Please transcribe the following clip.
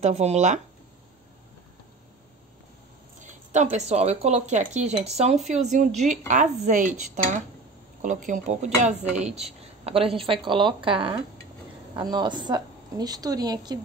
Então, vamos lá? Então, pessoal, eu coloquei aqui, gente, só um fiozinho de azeite, tá? Coloquei um pouco de azeite. Agora, a gente vai colocar a nossa misturinha aqui.